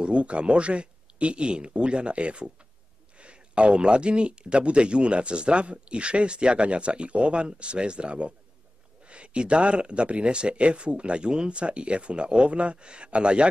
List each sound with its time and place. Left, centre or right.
0.0 s speech: right